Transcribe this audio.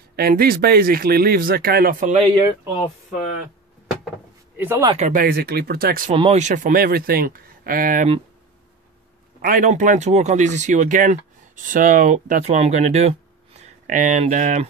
And this basically leaves a kind of a layer of, it's a lacquer basically, protects from moisture, from everything. I don't plan to work on this ECU again, so that's what I'm gonna do. And